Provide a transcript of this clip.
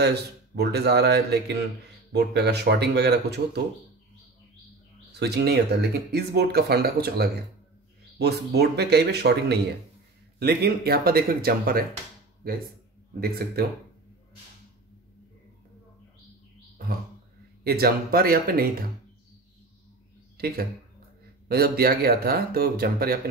Voltage आ रहा है, लेकिन बोर्ड पे अगर शॉर्टिंग वगैरह कुछ हो तो स्विचिंग नहीं होता। लेकिन इस बोर्ड का फंडा कुछ अलग है, वो उस बोर्ड में कहीं भी शॉर्टिंग नहीं है। लेकिन यहाँ पर देखो एक जंपर है गाइस, देख सकते हो। हाँ, ये जंपर यहाँ पे नहीं था, ठीक है, जब दिया गया था तो जंपर यहाँ पे।